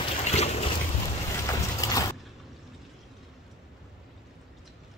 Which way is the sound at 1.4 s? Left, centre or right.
Centre.